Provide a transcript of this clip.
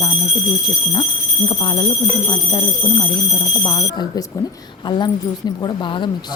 దాన్ని అయితే జ్యూస్ చేసుకున్నా. ఇంకా పాలల్లో కొంచెం పంచదార వేసుకొని మరిగిన తర్వాత బాగా కలిపేసుకొని అల్లం జ్యూస్ని కూడా బాగా మిక్స్.